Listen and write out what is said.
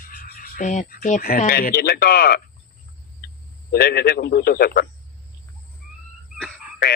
87ค่ะ 87แล้วก็ เดี๋ยวผมดูโทรศัพท์ก่อน